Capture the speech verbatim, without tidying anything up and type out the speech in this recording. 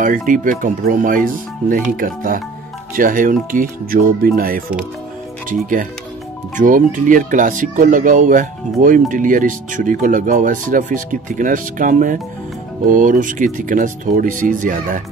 Quality पे compromise नहीं करता, चाहे उनकी जो भी नाइफ़ हो। ठीक है, जो मटेरियल क्लासिक को लगा हुआ है वो ही मटेरियल इस छुरी को लगा हुआ है, सिर्फ इसकी थिकनेस कम है और उसकी थिकनेस थोड़ी सी ज़्यादा है।